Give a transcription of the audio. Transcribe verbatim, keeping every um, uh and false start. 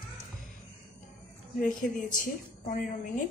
রেখে দিয়েছি পনেরো মিনিট।